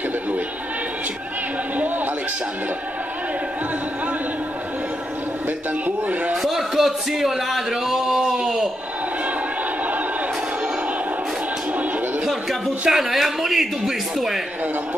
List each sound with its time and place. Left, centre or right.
5.9 s speech: right
6.3 s a man's voice: centre
12.3 s a man's voice: centre